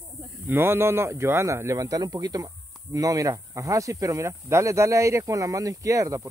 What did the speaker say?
No, no, no, Joana, levantale un poquito más. No, mira, ajá, sí, pero mira, dale, dale aire con la mano izquierda.